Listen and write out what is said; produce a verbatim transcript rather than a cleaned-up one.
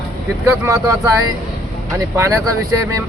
तितकंच महत्त्वाचं आहे. आणि पाण्याचा विषय मी.